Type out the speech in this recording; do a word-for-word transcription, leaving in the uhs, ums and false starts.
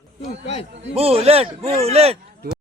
Bullet bullet.